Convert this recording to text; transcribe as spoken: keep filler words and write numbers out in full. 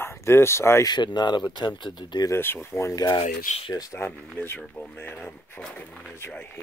This, I should not have attempted to do this with one guy. It's just, I'm miserable, man. I'm fucking miserable. I hate